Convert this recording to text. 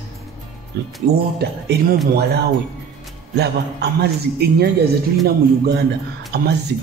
Water erimu muwala we. Laba amazzi, ennyanja zetulina mu Uganda, amazzi.